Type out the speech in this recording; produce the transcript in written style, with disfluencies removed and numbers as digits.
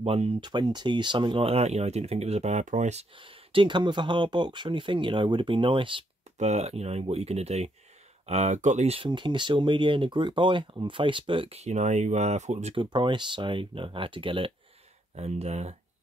120, something like that. You know, I didn't think it was a bad price. Didn't come with a hard box or anything, you know, would have been nice, but, you know, what are you going to do? Got these from King of Steel Media in a group buy on Facebook. You know, thought it was a good price, so, you know, I had to get it. And,